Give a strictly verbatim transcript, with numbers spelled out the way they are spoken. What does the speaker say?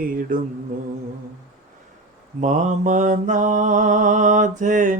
മാമനാഥൻ.